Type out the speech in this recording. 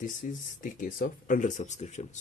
This is the case of undersubscription.